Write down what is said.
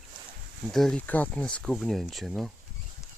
Delikatne skubnięcie, no.